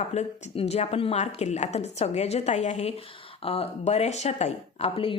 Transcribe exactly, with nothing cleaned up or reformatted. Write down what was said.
आपलं जे आपण मार्क केलेलं, आता सगळ्या ज्या ताई आहे, बऱ्याचशा ताई आपले.